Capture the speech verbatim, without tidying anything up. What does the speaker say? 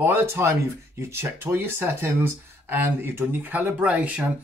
By the time you've, you've checked all your settings and you've done your calibration,